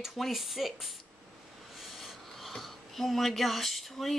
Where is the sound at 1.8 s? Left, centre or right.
Centre.